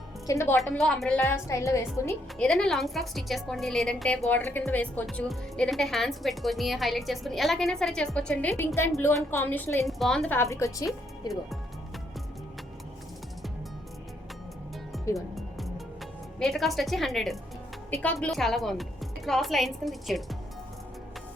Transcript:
కింద బాటమ్ లో అంబ్రెల్లా స్టైల్లో వేసుకుని ఏదైనా long frock stitch చేసుకోండి, లేదంటే బార్డర్ కింద వేసుకోవచ్చు, లేదంటే హ్యాండ్స్ పెట్టుకొని హైలైట్ చేసుకుని ఎలాగైనా సరే చేసుకోవచ్చండి. Pink and blue and combination లో బాగుంది ఫ్యాబ్రిక్ వచ్చి. ఇదిగో ఇదిగో మీటర్ కాస్ట్ వచ్చి 100. పికాక్ బ్లూ చాలా బాగుంది. క్రాస్ లైన్స్ కింద ఇచ్చాడు.